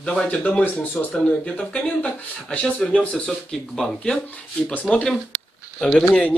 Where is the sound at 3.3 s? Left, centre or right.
Centre.